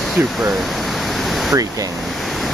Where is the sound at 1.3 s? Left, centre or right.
Centre.